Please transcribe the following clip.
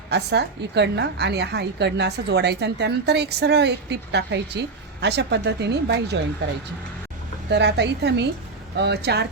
असा इकडनं आणि हा इकडनं असं जोडायचा आणि त्यानंतर एक सरळ एक टिप टाकायची. अशा पद्धतीने बाही जॉईन करायची. तर आता इथं मी 4.